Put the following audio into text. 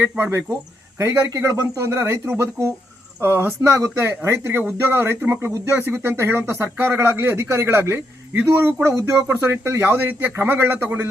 ಮಾಡಬೇಕು. ಕೈಗಾರಿಕೆಗಳು ಬಂತು ಅಂದ್ರೆ ರೈತರು ಬದುಕು ಹಸನಾಗುತ್ತೆ, ರೈತರಿಗೆ ಉದ್ಯೋಗ, ರೈತರ ಮಕ್ಕಳಿಗೆ ಉದ್ಯೋಗ ಸಿಗುತ್ತೆ ಅಂತ ಹೇಳುವಂತ ಸರ್ಕಾರಗಳಾಗ್ಲಿ, ಅಧಿಕಾರಿಗಳಾಗ್ಲಿ ಇದುವರೆಗೂ ಕೂಡ ಉದ್ಯೋಗ ಕೊಡಿಸೋ ನಿಟ್ಟಿನಲ್ಲಿ ಯಾವುದೇ ರೀತಿಯ ಕ್ರಮಗಳನ್ನ ತಗೊಂಡಿಲ್ಲ.